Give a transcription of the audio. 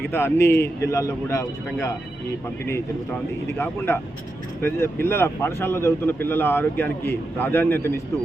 మిగతా అన్ని జిల్లాల్లో కూడా ఉచితంగా ఈ పంపిణీ జరుగుతూ ఉంది. ఇది కాకుండా పిల్లల పాఠశాలలో చదువుతున్న పిల్లల ఆరోగ్యానికి ప్రాధాన్యతనిస్తూ.